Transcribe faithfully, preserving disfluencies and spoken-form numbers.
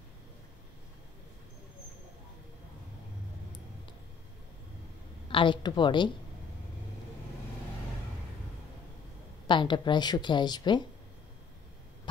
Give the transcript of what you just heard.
আর একটু পরেই পানিটা প্রায় শুকিয়ে আসবে।